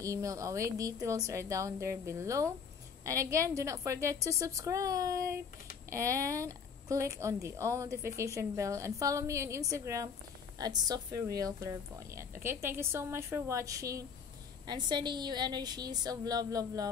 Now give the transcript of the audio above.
Email away. Details are down there below. And again, do not forget to subscribe and click on the all notification bell and follow me on Instagram at Sophie Real Clairvoyant. Okay, thank you so much for watching and sending you energies of love, love, love.